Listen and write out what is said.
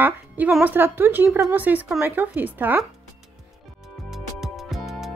E vou mostrar tudinho pra vocês como é que eu fiz, tá?